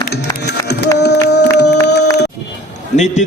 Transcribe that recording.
Niti.